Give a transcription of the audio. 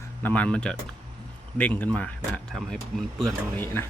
น้ำมันมันจะ เด้งขึ้นมานะฮะทำให้มันเปื้อนตรงนี้นะ